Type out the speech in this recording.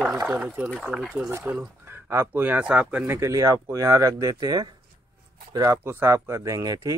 चलो चलो चलो चलो चलो चलो, आपको यहाँ साफ़ करने के लिए आपको यहाँ रख देते हैं, फिर आपको साफ़ कर देंगे, ठीक।